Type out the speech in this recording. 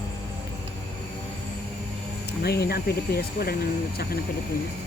Mahina ang Pilipinas ko. Walang nanonood sa akin ng Pilipinas.